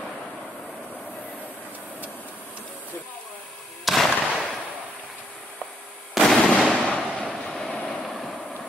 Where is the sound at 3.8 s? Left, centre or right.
Centre.